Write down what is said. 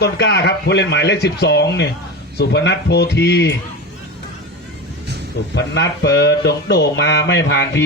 ต้นกล้าครับผู้เล่นหมายเลข12เนี่ยสุพนัทโพธี สุพนัทเปิดโด่งมาไม่ผ่านพี